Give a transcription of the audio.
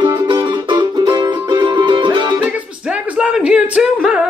My biggest mistake was loving you too much.